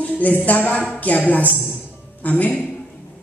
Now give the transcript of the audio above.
Les daba que hablasen. Amén.